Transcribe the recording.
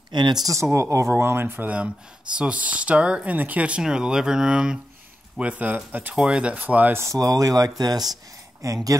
And it's just a little overwhelming for them. So start in the kitchen or the living room with a toy that flies slowly like this and get